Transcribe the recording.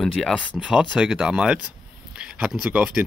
Und die ersten Fahrzeuge damals hatten sogar auf den